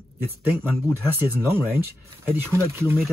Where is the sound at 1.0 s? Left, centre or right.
Centre.